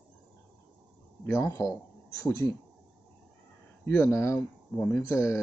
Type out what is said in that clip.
良好促进。越南，我们在。